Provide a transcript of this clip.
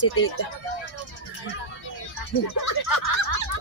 Si tita.